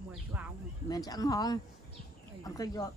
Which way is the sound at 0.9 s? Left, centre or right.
Centre.